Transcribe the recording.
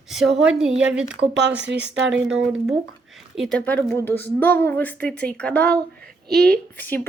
Сьогодні я відкопав свій старий ноутбук і тепер буду знову вести цей канал. І всім.